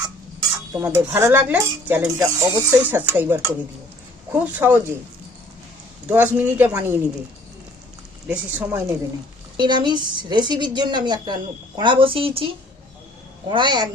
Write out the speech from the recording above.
তোমাদের ভালো লাগলে চ্যানেলটা অবশ্যই সাবস্ক্রাইবার করে দিও। খুব সহজে 10 মিনিটে বানিয়ে নেবে, বেশি সময় নেবে না। নিরামিষ রেসিপির জন্য আমি একটা কড়া বসিয়েছি। কড়ায় এক